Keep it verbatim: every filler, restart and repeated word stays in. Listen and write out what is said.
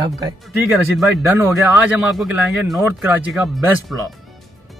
ठीक है रशीद भाई, डन हो गया। आज हम आपको खिलाएंगे नॉर्थ कराची का बेस्ट पुलाव।